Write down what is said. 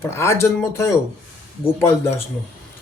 પણ આ જન્મ થયો ગોપાલદાસનો.